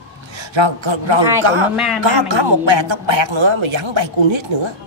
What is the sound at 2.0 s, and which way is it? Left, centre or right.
A man's voice, right.